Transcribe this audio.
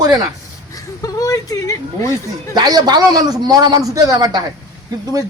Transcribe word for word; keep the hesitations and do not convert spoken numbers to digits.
করে না। বুঝছি, দাইয়ে ভালো মানুষ, মরা মানুষ উঠে যায় আমার ডাহে, কিন্তু তুমি।